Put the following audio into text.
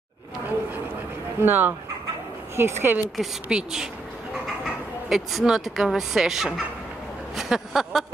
No, he's having a speech. It's not a conversation.